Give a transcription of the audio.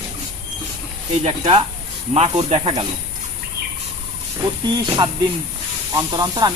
এই যে একটা মাকড় দেখা গেল, প্রতি 7 দিন অন্তর অন্তর আমি।